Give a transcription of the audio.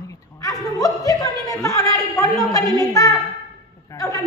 आफ्नो मुक्तिको निमित्त अगाडि बढ्नुको निमित्त एउटा।